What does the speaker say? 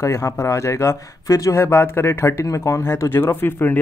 यहाँ पर आ जाएगा। फिर जो है बात करें 13 में कौन है, तो ज्योग्राफी ऑफ इंडिया।